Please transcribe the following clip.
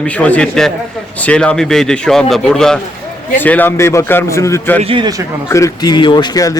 Vaziyette. Selami Bey de şu anda burada. Selami Bey, bakar mısınız lütfen? Kırık TV'ye hoş geldiniz.